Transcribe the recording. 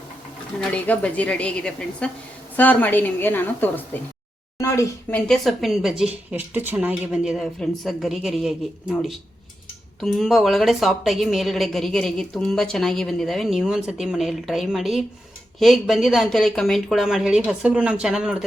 ನೋಡಿ, ಈಗ ಬಜ್ಜಿ ರೆಡಿಯಾಗಿದೆ ಫ್ರೆಂಡ್ಸ್. ಸರ್ವ್ ಮಾಡಿ ನಿಮಗೆ ನಾನು ತೋರಿಸ್ತೀನಿ. ನೋಡಿ, ಮೆಂತ್ಯ ಸೊಪ್ಪಿನ ಬಜ್ಜಿ ಎಷ್ಟು ಚೆನ್ನಾಗಿ ಬಂದಿದ್ದಾವೆ ಫ್ರೆಂಡ್ಸ್, ಗರಿ ಗರಿಯಾಗಿ. ನೋಡಿ, ತುಂಬ ಒಳಗಡೆ ಸಾಫ್ಟಾಗಿ, ಮೇಲ್ಗಡೆ ಗರಿ ಗರಿಯಾಗಿ ತುಂಬ ಚೆನ್ನಾಗಿ ಬಂದಿದ್ದಾವೆ. ನೀವು ಒಂದು ಸತಿ ಮನೆಯಲ್ಲಿ ಟ್ರೈ ಮಾಡಿ ಹೇಗೆ ಬಂದಿದೆ ಅಂತೇಳಿ ಕಮೆಂಟ್ ಕೂಡ ಮಾಡಿ ಹೇಳಿ. ಹೊಸಬ್ರು ನಮ್ಮ ಚಾನಲ್ ನೋಡ್ತಾ.